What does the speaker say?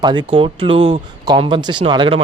10 కోట్లు కాంపెన్సేషన్ అడగడం.